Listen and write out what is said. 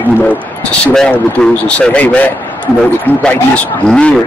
You know, to sit down with dudes and say, hey man, you know, if you write this near